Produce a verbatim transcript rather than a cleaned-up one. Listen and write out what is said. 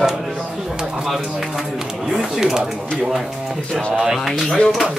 YouTuber でもギリおらんよ。はい。